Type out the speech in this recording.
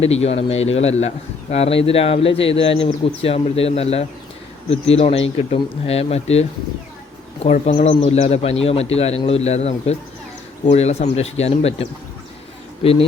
ഇരിക്കുവാണ് മെയിലുകളെല്ലാം. കാരണം ഇത് രാവിലെ ചെയ്ത് കഴിഞ്ഞ് ഇവർക്ക് ഉച്ചയാകുമ്പോഴത്തേക്കും നല്ല വൃത്തിയിൽ ഉണങ്ങി കിട്ടും. മറ്റ് കുഴപ്പങ്ങളൊന്നുമില്ലാതെ, പനിയോ മറ്റു കാര്യങ്ങളോ ഇല്ലാതെ നമുക്ക് കോഴികളെ സംരക്ഷിക്കാനും പറ്റും. പിന്നെ.